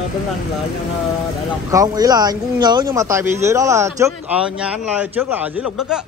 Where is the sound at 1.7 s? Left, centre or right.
Centre.